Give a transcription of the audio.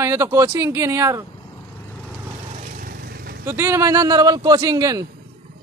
महीने तो कोचिंग की नहीं यार, तो 3 महीना नरवल कोचिंग गिन।